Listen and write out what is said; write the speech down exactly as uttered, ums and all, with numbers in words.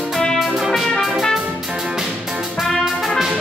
(no speech)